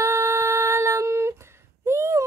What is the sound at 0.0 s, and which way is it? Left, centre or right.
Music, right.